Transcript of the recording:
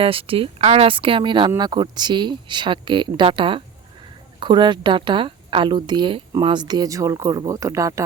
আসছি। আর আজকে আমি রান্না করছি শাকে ডাটা, খুরার ডাটা আলু দিয়ে মাছ দিয়ে ঝোল করব। তো ডাটা